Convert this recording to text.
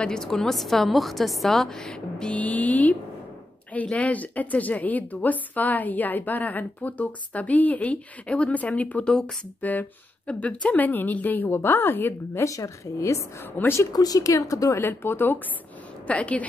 غادي تكون وصفة مختصة ب علاج التجاعيد. وصفة هي عبارة عن بوتوكس طبيعي، عوض ما تعملي بوتوكس بثمن يعني اللي هو باهظ ماشي رخيص وماشي كلشي كنقدروا على البوتوكس، فأكيد.